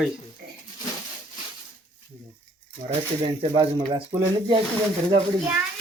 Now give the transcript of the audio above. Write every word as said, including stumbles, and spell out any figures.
છે. મારા હસ્તીબેન છે બાજુમાં. આ સ્કૂલે નથી હસ્તીબેન? રજા પડી ગઈ.